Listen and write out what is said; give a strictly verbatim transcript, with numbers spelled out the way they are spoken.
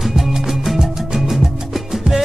(no speech)